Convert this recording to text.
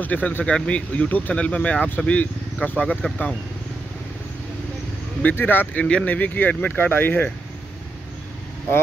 Defence academy YouTube channel में मैं आप सभी का स्वागत करता हूं। बीती रात इंडियन नेवी की एडमिट कार्ड आई है।